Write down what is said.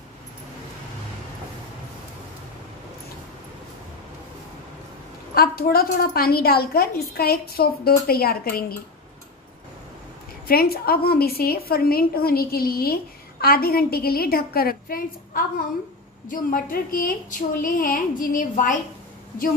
अब थोड़ा थोड़ा पानी डालकर इसका एक सॉफ्ट डो तैयार करेंगे। फ्रेंड्स, अब हम इसे फर्मेंट होने के लिए आधे घंटे के लिए ढककर रख। फ्रेंड्स, अब हम जो मटर के छोले हैं, जिन्हें वाइट जो